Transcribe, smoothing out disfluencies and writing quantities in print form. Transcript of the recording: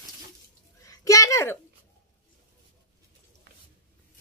क्या करो?